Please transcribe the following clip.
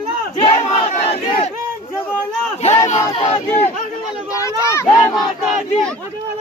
जय माता दी। प्रेम से बोलो जय माता दी। आगे वाले बोलो जय माता दी।